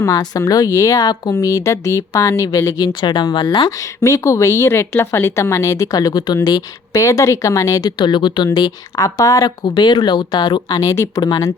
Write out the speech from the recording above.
మాసంలో ఏ ఆకు మీద దీపాన్ని వెలిగించడం వల్ల మీకు 1000 రెట్ల ఫలితం అనేది కలుగుతుంది, పేదరికం అనేది తొలుగుతుంది, అపార కుబేరులవుతారు అనేది ఇప్పుడు మనం.